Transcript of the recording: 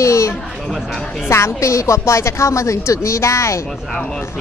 รอมา3 ปี 3 ปีกว่าปอยจะเข้ามาถึงจุดนี้ได้ ม.3 ม.